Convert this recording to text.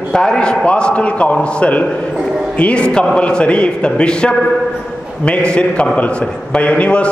Parish Pastoral Council is compulsory if the bishop makes it compulsory by universal.